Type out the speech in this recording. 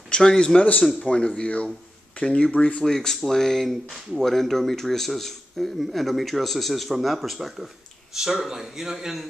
Chinese medicine point of view, can you briefly explain what endometriosis is from that perspective? Certainly. You know, in